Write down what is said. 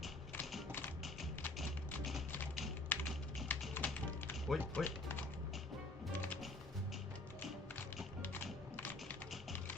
อุ้ยอุ้ย